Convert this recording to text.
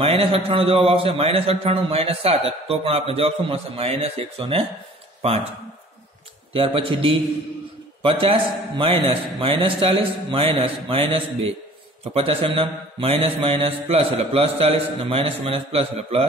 -98 જવાબ આવશે. -98 -7, તો પણ આપણે જવાબ શું મળશે? -105. ત્યાર પછી D, 50 minus -40 minus -2, તો 50 એમના, minus minus plus એટલે પ્લસ 40 અને minus minus plus એટલે પ્લસ.